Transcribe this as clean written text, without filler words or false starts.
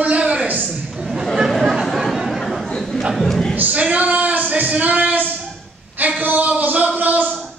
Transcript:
L'Everest. Señoras y señores, ecco a vosotros.